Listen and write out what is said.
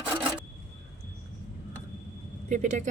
পেঁপেটাকে।